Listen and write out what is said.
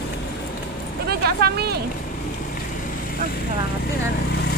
Ibu jak sami. Ah, ngerti.